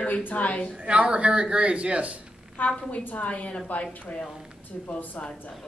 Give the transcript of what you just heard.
We tie, Our Harry Graves, yes. How can we tie in a bike trail to both sides of it?